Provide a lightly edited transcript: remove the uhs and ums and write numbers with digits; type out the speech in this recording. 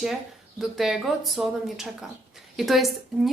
Do tego, co na mnie czeka. I to jest.